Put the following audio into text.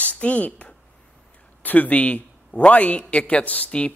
Steep to the right, it gets steep.